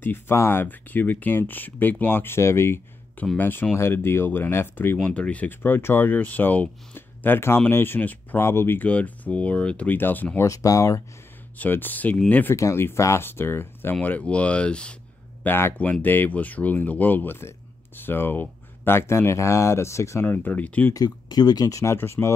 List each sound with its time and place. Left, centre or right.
0.0 s speech: left
4.9 s speech: centre; by 8.8 s left
8.8 s speech: centre
10.4 s speech: left
11.5 s speech: left
12.5 s speech: left
14.0 s speech: centre
15.4 s speech: left
20.2 s speech: left
20.9 s speech: left